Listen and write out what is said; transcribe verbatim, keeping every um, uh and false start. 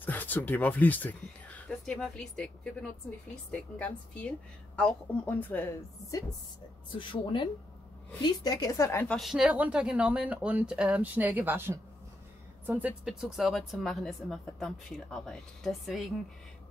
Zum Thema Fleecedecken. Das Thema Fleecedecken. Wir benutzen die Fleecedecken ganz viel, auch um unsere Sitz zu schonen. Fleecedecke ist halt einfach schnell runtergenommen und ähm, schnell gewaschen. So einen Sitzbezug sauber zu machen, ist immer verdammt viel Arbeit. Deswegen